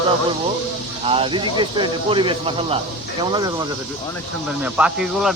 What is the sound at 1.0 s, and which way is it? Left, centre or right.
Speech, centre.